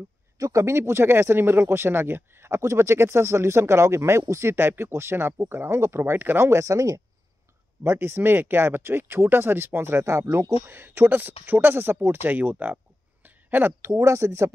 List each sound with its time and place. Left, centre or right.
0.5 s speech: right
0.7 s speech: right
6.1 s speech: right
6.4 s speech: right
7.8 s speech: right
12.3 s a sound: right
13.7 s speech: right